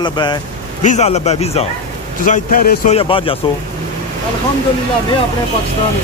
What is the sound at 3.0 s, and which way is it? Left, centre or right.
Speech, left.